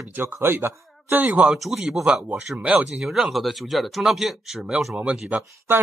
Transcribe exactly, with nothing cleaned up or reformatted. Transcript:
比较可以的。这一款主体部分我是没有进行任何的修件的，正常拼是没有什么问题的。但。